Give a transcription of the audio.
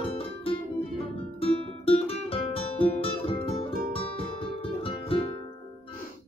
(no speech)